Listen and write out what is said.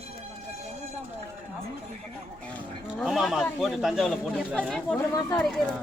ஆமாம் ஆமாம், அது போட்டு தஞ்சாவூரில் போட்டுருக்காங்க. ஒரு மாசம் வரைக்கும்.